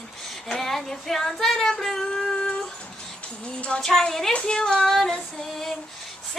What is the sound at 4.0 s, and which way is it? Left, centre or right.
Female singing, centre.